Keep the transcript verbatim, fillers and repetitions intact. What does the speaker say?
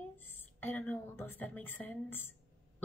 I don't know, does that make sense?